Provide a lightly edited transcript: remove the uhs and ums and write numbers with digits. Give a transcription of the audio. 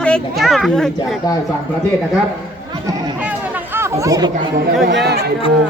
นะครับที่จะได้ฟังประเทศนะครับ ผมประกาศบอกได้ว่าบ่ายโมง